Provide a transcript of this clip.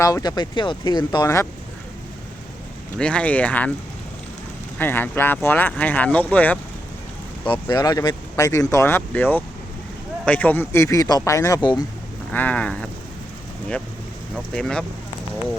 เราจะไปเที่ยวที่อื่นต่อนะครับ วันนี้ให้อาหารปลาพอละให้อาหารนกด้วยครับ ต่อเดี๋ยวเราจะไปที่อื่นต่อนะครับ เดี๋ยว ไปชม EP ต่อไปนะครับผม ครับ นี่ครับนกเต็มนะครับโอ้